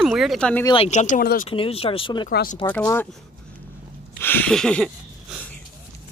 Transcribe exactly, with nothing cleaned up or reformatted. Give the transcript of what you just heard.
Weird if I maybe like jumped in one of those canoes and started swimming across the parking lot.